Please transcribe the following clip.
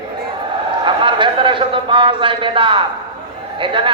আপনার ভেতরে শুধু পাওয়া যায় বেদাত। এই জন্য।